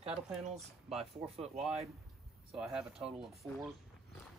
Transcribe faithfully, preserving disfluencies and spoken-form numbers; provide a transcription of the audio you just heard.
Cattle panels by four foot wide, so I have a total of four.